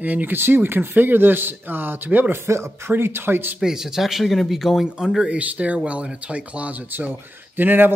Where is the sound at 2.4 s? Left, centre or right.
Right.